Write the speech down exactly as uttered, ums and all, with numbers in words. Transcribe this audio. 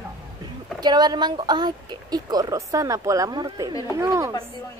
Quiero ver el mango. Ay, qué ico, Rosana, por el amor de Dios.